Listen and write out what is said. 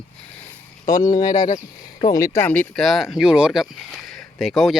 ต้นนึงให้ได้สัก2 ลิตร3 ลิตรก็ยูโรสครับ แต่ก็จะ